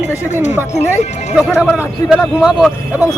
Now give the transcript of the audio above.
বেশি দিন বাকি নেই, যখন আমরা রাত্রিবেলা ঘুমাবো এবং।